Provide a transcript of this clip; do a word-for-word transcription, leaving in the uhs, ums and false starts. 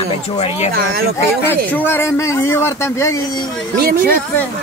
Sugar y eso. Ah, lo que yo Sugar es Mengíbar también y, y mire, mire.